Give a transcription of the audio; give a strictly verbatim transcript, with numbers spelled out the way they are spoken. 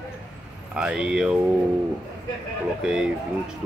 Aí eu coloquei vinte e duas.